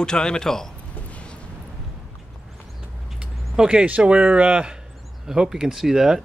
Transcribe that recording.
Time at all. Okay, so we're, I hope you can see that.